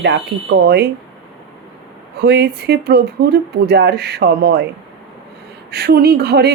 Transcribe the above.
ডাকি কয়, হয়েছে প্রভুর পূজার সময়। শুনি ঘরে।